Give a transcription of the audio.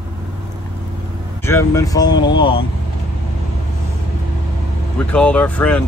If you haven't been following along, we called our friend